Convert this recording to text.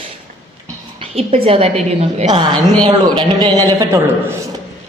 ഇപ്പൊ ചെറുതായിട്ട് എരിയുന്നുണ്ട്. ആ, എന്നേ ഉള്ളൂ. 2 മിനിറ്റ് കഴിഞ്ഞാൽ എഫക്റ്റ് ഉള്ളൂ.